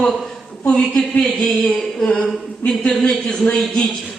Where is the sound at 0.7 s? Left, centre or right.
Left.